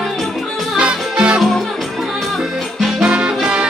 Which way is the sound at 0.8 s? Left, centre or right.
Right.